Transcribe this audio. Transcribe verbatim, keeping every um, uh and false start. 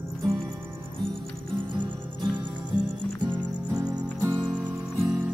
(no speech)